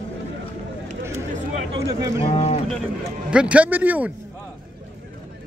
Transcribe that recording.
بنتها مليون.